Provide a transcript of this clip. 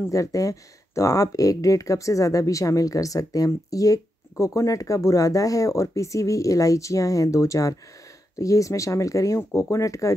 करते हैं तो आप 1-1.5 कप से ज़्यादा भी शामिल कर सकते हैं। ये कोकोनट का बुरादा है और पिसी हुई इलायचियाँ हैं 2-4, तो ये इसमें शामिल कर रही हूँ। कोकोनट का।